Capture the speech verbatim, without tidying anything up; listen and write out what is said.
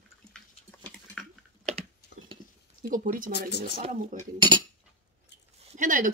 이거 버리지 마라. 이거 내가 빨아 먹어야 되니까. 해나야, 너.